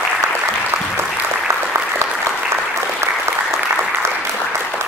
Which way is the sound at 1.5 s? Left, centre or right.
Right.